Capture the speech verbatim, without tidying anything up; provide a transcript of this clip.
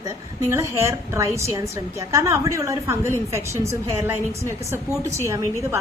നിങ്ങൾ hair dry ചെയ്യാൻ ശ്രമിക്കുക. കാരണം അവിടെയുള്ള ഒരു ഫംഗൽ ഇൻഫെക്ഷൻസും ഹെയർ ലൈനിങ്സിനും ഒക്കെ സപ്പോർട്ട് ചെയ്യാൻ വേണ്ടി ഇത്.